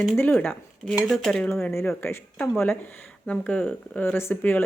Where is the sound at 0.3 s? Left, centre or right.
Left.